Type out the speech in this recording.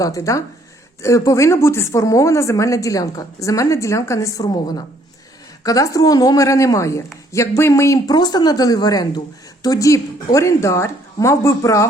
Да? Повинна бути сформована земельна ділянка. Земельна ділянка не сформована. Кадастрового номера немає. Якби ми їм просто надали в оренду, тоді б орендар мав би право.